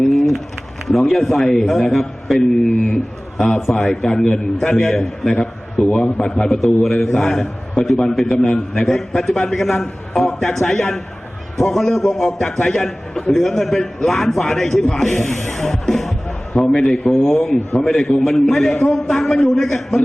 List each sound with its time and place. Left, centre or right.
0.0 s bird: centre
0.9 s a man's voice: centre
9.0 s a man's voice: centre